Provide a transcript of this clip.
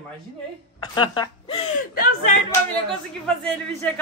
Imaginei. Deu certo, família. Consegui fazer ele mexer com